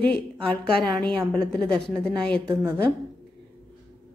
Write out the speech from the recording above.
ആൾക്കാരാണ് ഈ അമ്പലത്തിൽ ദർശനത്തിനായി എത്തുന്നത്.